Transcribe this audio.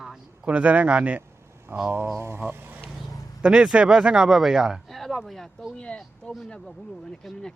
85နှစ်။ဩဟုတ်။တနေ့10ဘတ်15ဘတ်ပဲရတာ။ အဲ့လောက်ပဲရ3ရက်3မိနစ်ပေါ့ခုလိုပဲနေခမိနစ်။